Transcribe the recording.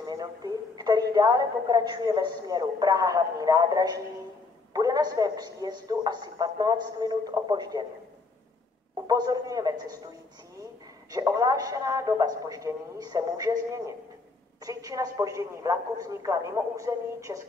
Minuty, který dále pokračuje ve směru Praha hlavní nádraží, bude na svém příjezdu asi 15 minut opožděn. Upozorňujeme cestující, že ohlášená doba zpoždění se může změnit. Příčina zpoždění vlaku vznikla mimo území České.